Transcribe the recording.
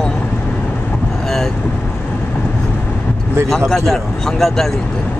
Lady Hapkira. Hangadali.